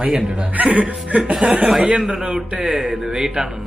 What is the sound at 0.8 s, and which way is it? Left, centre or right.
A man's voice, right.